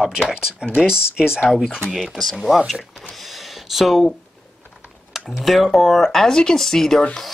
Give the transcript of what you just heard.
Object. And this is how we create the single object. So there are, as you can see, there are